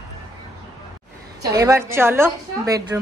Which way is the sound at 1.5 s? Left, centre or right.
Centre.